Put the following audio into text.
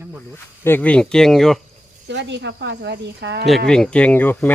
เลขวิ่งเก่งอยู่ สวัสดีค่ะพ่อสวัสดีค่ะ เลขวิ่งเก่งอยู่แม่